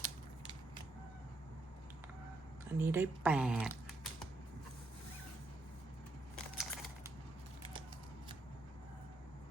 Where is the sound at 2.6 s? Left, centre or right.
Centre.